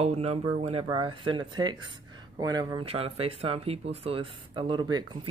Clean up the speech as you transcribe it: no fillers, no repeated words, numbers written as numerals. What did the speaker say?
Old number whenever I send a text or whenever I'm trying to FaceTime people, so it's a little bit confusing.